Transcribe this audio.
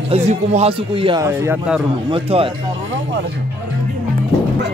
እዚህ ቁሙ ሱቁ እያጣሩ ነው መጥተዋል።